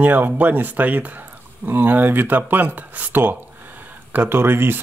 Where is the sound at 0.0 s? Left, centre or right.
Right.